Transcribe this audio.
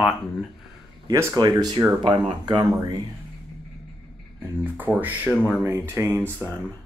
The escalators here are by Montgomery, and of course Schindler maintains them.